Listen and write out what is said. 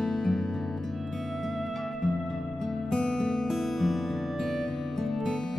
(no speech)